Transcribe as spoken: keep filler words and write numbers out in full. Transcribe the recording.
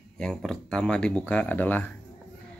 Yang pertama dibuka adalah.